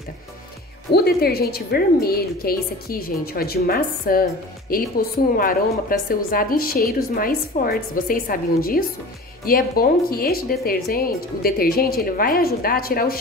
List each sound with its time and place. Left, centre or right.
0.9 s a woman's voice: left